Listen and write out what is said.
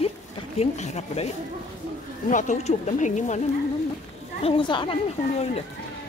Các tiếng Ả Rập ở đấy. Nọ tôi chụp tấm hình nhưng mà nó không có rõ lắm, nó không đưa lên được.